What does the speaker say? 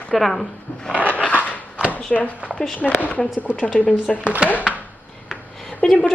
Gram. Także pyszny, chrupiący kurczaczek będzie za chwilkę. Będziemy.